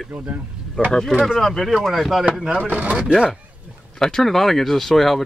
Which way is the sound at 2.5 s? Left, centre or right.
Right.